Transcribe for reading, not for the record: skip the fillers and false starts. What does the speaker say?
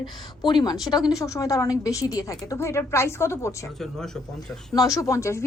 পরিমাণ সেটাও কিন্তু সবসময় তার অনেক বেশি দিয়ে থাকে। তো ভাই, এটার প্রাইস কত পড়ছে? 950। 950।